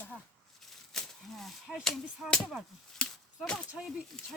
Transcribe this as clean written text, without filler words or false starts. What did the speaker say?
Ha. He, her şeyin bir saati vardır. Sabah çayı bir çay.